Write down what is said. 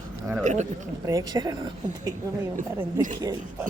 അങ്ങനെ പറയാം. പ്രേക്ഷകരാണോ? ദൈവമേ, ഇവന്മാരെന്തൊക്കെയായി.